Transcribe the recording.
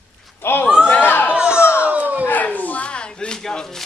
Oh! Yeah! Flag. Then you got this.